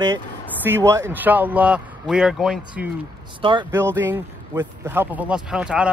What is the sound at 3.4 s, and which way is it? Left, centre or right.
Speech, centre.